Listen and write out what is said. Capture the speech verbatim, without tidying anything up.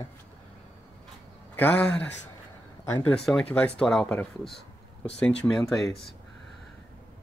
Cara, a impressão é que vai estourar o parafuso. O sentimento é esse.